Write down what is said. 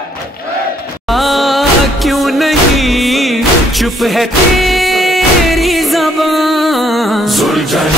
क्यों नहीं चुप है तेरी ज़बान।